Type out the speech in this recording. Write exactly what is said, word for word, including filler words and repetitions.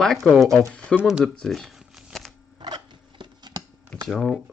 Flacco auf fünfundsiebzig. Joe.